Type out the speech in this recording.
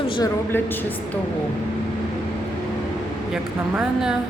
Вже роблять чистову. Як на мене,